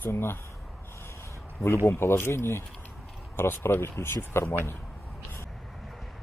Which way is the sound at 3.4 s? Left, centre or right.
Left.